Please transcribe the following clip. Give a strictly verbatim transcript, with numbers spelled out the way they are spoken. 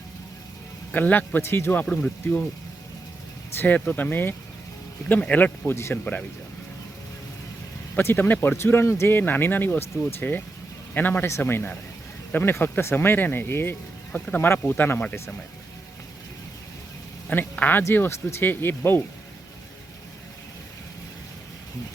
કલાક પછી જો આપણું મૃત્યુ છે તો તમે એકદમ એલર્ટ પોઝિશન પર આવી જાઓ. પછી તમને પરચુરણ જે નાની નાની વસ્તુઓ છે એના માટે સમય ના રહે. તમને ફક્ત સમય રહે ને એ ફક્ત તમારા પોતાના માટે સમય હોય. અને આ જે વસ્તુ છે એ બહુ.